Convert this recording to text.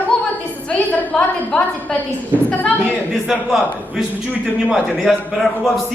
Перераховувати зі своєї зарплати 25 тисяч. Ви сказали, Ні, не з зарплати. Ви ж чуєте внимательно, я перерахував всі.